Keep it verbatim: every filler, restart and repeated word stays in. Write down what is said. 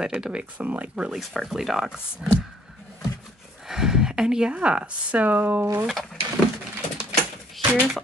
Excited to make some like really sparkly docs. And yeah, so here's